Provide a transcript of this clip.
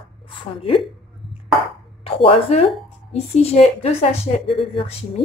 fondu, 3 œufs. Ici, j'ai 2 sachets de levure chimique.